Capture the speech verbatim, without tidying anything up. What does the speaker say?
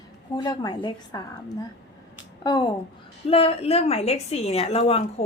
ผู้เลือกหมายเลขสามนะ โอ้เลือกเลือกหมายเลขสี่เนี่ย ระวังโค